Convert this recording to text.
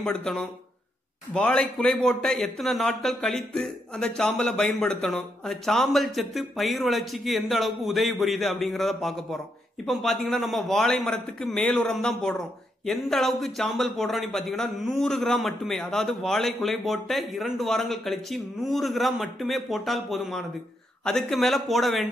பயன்படுத்தணும், வாழை குலை போட்ட எத்தனை நாட்கள் கழித்து அந்த சாம்பலை பயன்படுத்தணும், அந்த சாம்பல் சத்து பயிர் வளர்ச்சிக்கு எந்த அளவுக்கு உதவி புரியுது அப்படிங்கிறத பார்க்க போகிறோம். இப்போ பார்த்தீங்கன்னா நம்ம வாழை மரத்துக்கு மேலுரம் தான் போடுறோம். எந்த அளவுக்கு சாம்பல் போடுறோம்னு பார்த்தீங்கன்னா 100 கிராம் மட்டுமே. அதாவது வாழை குலை போட்ட 2 வாரங்கள் கழிச்சு 100 கிராம் மட்டுமே போட்டால் போதுமானது. அதுக்கு மேலே போட வேண்டாம்.